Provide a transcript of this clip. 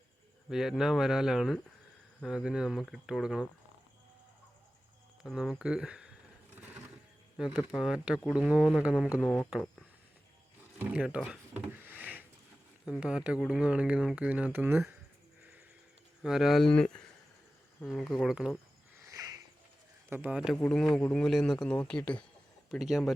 Vietnam വരാലാണ്, അതിന് നമുക്ക് ഇട്ട് കൊടുക്കണം. അപ്പം നമുക്ക് ഇതിനകത്ത് പാറ്റ കുടുങ്ങുമോ എന്നൊക്കെ നമുക്ക് നോക്കണം കേട്ടോ. അപ്പം പാറ്റ കുടുങ്ങുകയാണെങ്കിൽ നമുക്ക് ഇതിനകത്തുനിന്ന് വരാലിന് നമുക്ക് കൊടുക്കണം. അപ്പം പാറ്റ കുടുങ്ങുമോ കുടുങ്ങൂലേ എന്നൊക്കെ നോക്കിയിട്ട് പിടിക്കാൻ പറ്റും.